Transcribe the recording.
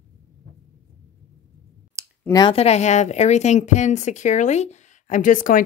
Now that I have everything pinned securely, I'm just going